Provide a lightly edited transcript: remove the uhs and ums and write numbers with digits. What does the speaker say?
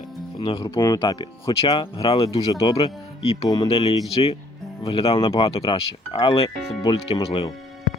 на груповому етапі. Хоча грали дуже добре і по моделі XG виглядали набагато краще. Але в футболі таке можливо.